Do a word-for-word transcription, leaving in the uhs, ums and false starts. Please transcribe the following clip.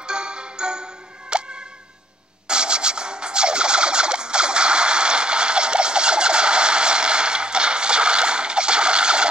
(no speech)